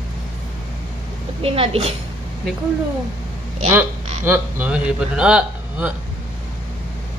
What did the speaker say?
Ba't binalik? Hindi ko alam. Yeah. Mama, hindi pa dun. Ah!